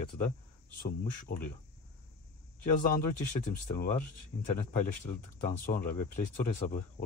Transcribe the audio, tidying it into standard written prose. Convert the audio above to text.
Fiyatı da sunmuş oluyor. Cihazda Android işletim sistemi var. İnternet paylaştırıldıktan sonra ve Play Store hesabı.